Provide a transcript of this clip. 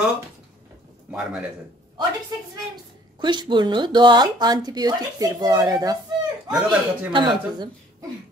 Marmelatı. Oradaki 8 verir misin? Kuşburnu doğal antibiyotiktir bu arada. Ne kadar katayım hayatım? Tamam kızım.